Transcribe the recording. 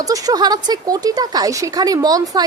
রাজস্ব হারাচ্ছে কোটি টাকায়, সেখানে মনসা।